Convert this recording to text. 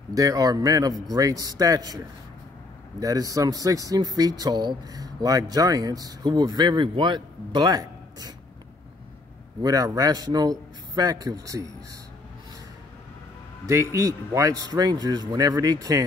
There are men of great stature, that is some 16 feet tall, like giants, who were very what? Black, without rational faculties. They eat white strangers whenever they can.